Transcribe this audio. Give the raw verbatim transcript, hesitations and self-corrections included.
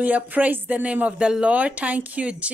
Praise the name of the Lord. Thank you, Jesus.